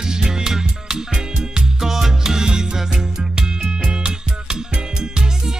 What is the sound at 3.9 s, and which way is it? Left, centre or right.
Music, right.